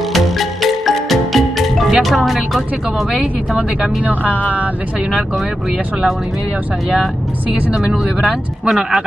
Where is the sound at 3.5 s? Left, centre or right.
Right.